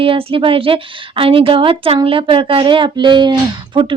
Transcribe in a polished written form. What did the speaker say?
असली पाहिजे आणि गव्हात चांगल्या प्रकारे आपले फुटवे.